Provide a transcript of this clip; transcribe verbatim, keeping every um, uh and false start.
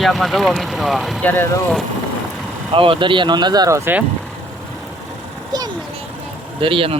દરિયામાં જુઓ મિત્રો, અત્યારે જુઓ આવો દરિયાનો નજારો છે. દરિયાનો.